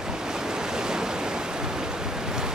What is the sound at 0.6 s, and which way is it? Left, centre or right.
Waves, right.